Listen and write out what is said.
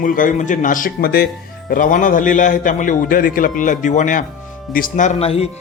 मूळ गावी म्हणजे नाशिकमध्ये रवाना झालेला आहे. त्यामुळे उद्या देखील आपल्याला दिवाण्या दिसणार नाही.